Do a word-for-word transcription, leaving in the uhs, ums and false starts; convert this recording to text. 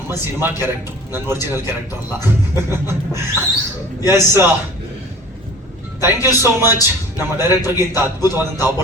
ನಮ್ಮ cinema character, ನನ್ನ original character ಅಲ್ಲ. Yes, thank you so much ನಮ್ಮ ಡೈರೆಕ್ಟರ್ಗೆ ಇಂಥ ಅದ್ಭುತವಾದಂಥ.